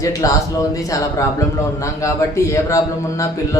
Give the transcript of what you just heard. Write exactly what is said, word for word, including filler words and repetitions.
Budget లాస్లో ఉంది, చాలా ప్రాబ్లంలో ఉన్నాం కాబట్టి ఏ ప్రాబ్లం ఉన్నా పిల్లలు.